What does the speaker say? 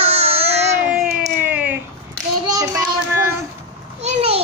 Siapa yang menang? Ini.